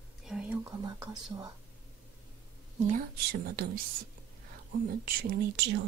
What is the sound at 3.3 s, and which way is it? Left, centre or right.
Speech, right.